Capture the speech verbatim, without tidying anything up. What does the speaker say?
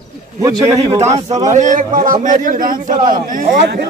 कुछ नहीं। विधानसभा में, मेरी विधानसभा में।